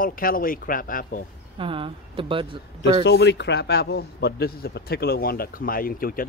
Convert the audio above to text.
Callaway crab apple. The bird. There's so many crab apple, but this is a particular one that ខ្មែរយើងចូលចិត្ត។